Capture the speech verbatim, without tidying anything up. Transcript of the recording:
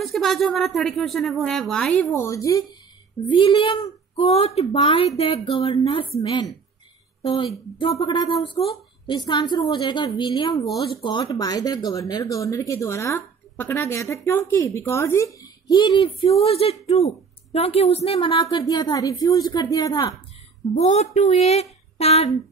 उसके बाद जो हमारा थर्ड क्वेश्चन है वो है why was William caught by the governor's men. तो क्यों पकड़ा था उसको? तो इसका आंसर हो जाएगा William was caught by the governor, governor के द्वारा पकड़ा गया था क्योंकि because he refuse to, क्योंकि उसने मना कर दिया था, रिफ्यूज कर दिया था, बो टू ए।